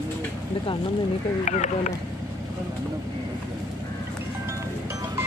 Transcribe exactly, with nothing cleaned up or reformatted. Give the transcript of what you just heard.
എന്റെ കണ്ണൊന്ന് എനിക്ക് കൊടുത്താലോ.